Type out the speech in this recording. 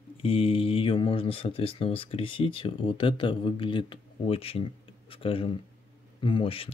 И ее можно, соответственно, воскресить. Вот это выглядит очень, скажем, мощно.